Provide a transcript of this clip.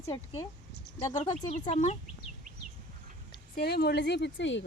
చెట్టుకి దగ్గరకు వచ్చి చూపించమ్మా. సరే, ముళ్ళు చూపించు. ఇగో.